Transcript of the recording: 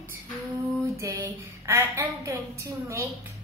Today I am going to make